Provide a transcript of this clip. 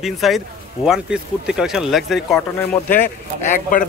Bin Saeed one piece kurti collection, luxury কটনের মধ্যে একবারে।